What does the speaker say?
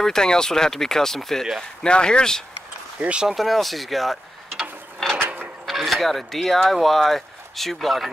Everything else would have to be custom fit. Yeah. Now here's something else he's got. He's got a DIY chute blocker.